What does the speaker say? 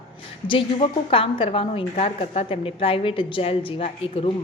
જે યુવકો કામ કરવાનો ઇનકાર કરતા તેમને પ્રાઇવેટ જેલ જેવા એક રૂમમાં.